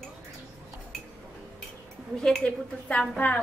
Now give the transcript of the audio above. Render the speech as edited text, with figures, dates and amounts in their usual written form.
M jete pou tout sa m pa.